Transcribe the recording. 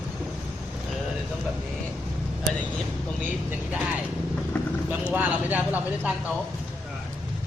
เออเดี๋ยวต้องแบบนี้ เอออย่างนี้ตรงนี้อย่างนี้ได้ แล้วมึงว่าเราไม่ได้เพราะเราไม่ได้ตั้งโต๊ะ ใช่